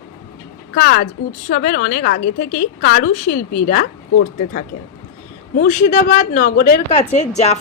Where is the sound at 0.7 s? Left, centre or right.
Left.